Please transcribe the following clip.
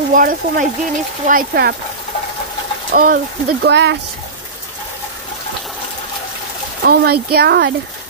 Water for my Venus flytrap. Oh, the grass. Oh my god.